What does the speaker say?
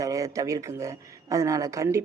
தவிர்க்குங்க. அதனால் கண்டிப்பாக.